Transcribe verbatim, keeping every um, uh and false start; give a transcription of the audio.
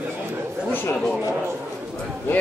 不是。